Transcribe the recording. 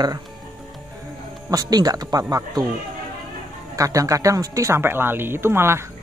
Mesti nggak tepat waktu. Kadang-kadang mesti sampai lali. Itu malah.